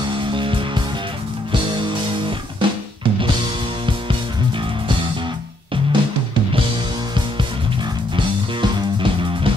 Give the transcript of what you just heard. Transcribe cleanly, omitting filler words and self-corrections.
(no speech)